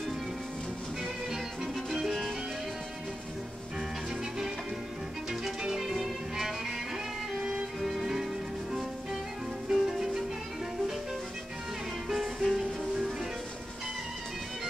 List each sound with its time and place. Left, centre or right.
1.9 s music: centre
5.3 s music: centre
9.7 s music: centre
12.1 s music: centre